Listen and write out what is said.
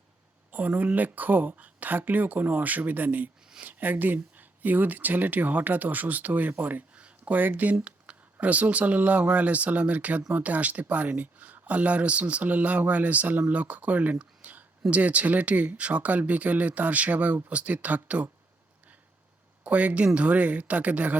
অনুল্লেখ্য থাকলেও কোনো অসুবিধা নেই। একদিন ইহুদি ছেলেটি হঠাৎ অসুস্থ হয়ে পড়ে। কয়েকদিন রসুল সাল্লাহ আলাইসাল্লামের খেদমতে আসতে পারেনি। আল্লাহ রসুল সাল্লাহ আলাইসাল্লাম লক্ষ্য করলেন যে ছেলেটি সকাল বিকেলে তার সেবায় উপস্থিত থাকত, কয়েকদিন ধরে তাকে দেখা।